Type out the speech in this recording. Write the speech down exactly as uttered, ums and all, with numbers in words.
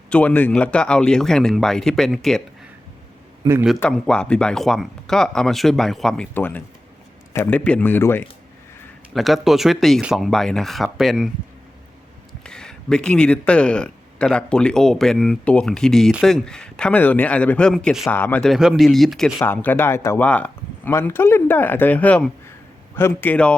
จั่วหนึ่งแล้วก็เอา rear คู่แข่งหนึ่งใบที่เป็นเกรด หนึ่งหรือต่ำกว่าไปบายคว่ำก็เอามาช่วยบายคว่ำอีกตัวหนึ่ง แถมได้เปลี่ยนมือด้วย แล้วก็ตัวช่วยตีอีกสองใบนะครับ เป็น Breaking Deleter กระดักโกลิโอเป็นตัวของ ที ดี ซึ่งถ้าไม่แต่ตัวนี้อาจจะไปเพิ่มเกรดสามอาจจะไปเพิ่ม delete เกรดสามก็ได้ แต่ว่ามันก็เล่นได้อาจจะไปเพิ่ม เพิ่มเกดอ